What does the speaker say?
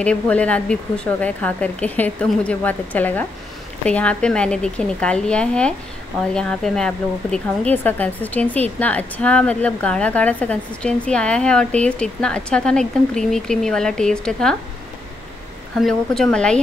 मेरे भोलेनाथ भी खुश हो गए खा करके, तो मुझे बहुत अच्छा लगा। तो यहाँ पे मैंने देखिए निकाल लिया है और यहाँ पे मैं आप लोगों को दिखाऊंगी इसका कंसिस्टेंसी इतना अच्छा, मतलब गाढ़ा गाढ़ा सा कंसिस्टेंसी आया है और टेस्ट इतना अच्छा था ना, एकदम क्रीमी क्रीमी वाला टेस्ट था। हम लोगों को जो मलाई